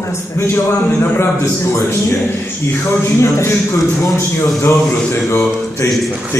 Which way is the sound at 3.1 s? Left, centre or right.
Left.